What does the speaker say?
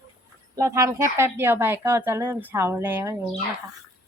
เราทำแค่แป๊บเดียวใบก็จะเริ่มเฉาแล้วอย่างนี้นะคะ